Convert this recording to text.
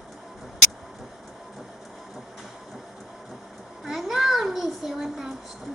I now only say 1 times 2.